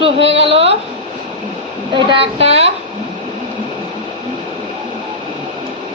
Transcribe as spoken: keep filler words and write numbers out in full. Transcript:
হয়ে গেল। এটা একটা।